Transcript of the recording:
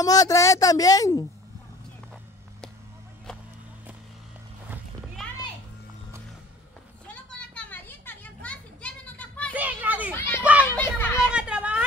Vamos a traer también. Mira, ve. Solo con la camarita, bien fácil. Llévenos después. Sí, Gladys. Vamos a trabajar.